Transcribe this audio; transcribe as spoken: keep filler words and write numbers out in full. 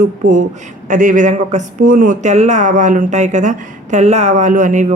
ఉప్పు, అదేవిధంగా ఒక స్పూను తెల్ల ఆవాలు ఉంటాయి కదా, తెల్ల ఆవాలు అనేవి.